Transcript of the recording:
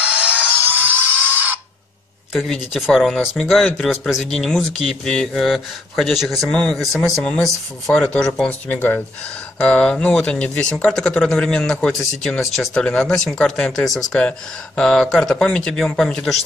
Как видите, фары у нас мигают при воспроизведении музыки и при входящих СМС, ММС фары тоже полностью мигают. Ну вот они, две сим-карты, которые одновременно находятся в сети. У нас сейчас вставлена одна сим-карта МТСовская. Карта памяти, объем памяти до